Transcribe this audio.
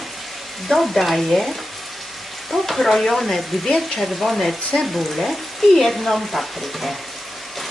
Dodaję pokrojone dwie czerwone cebule i jedną paprykę.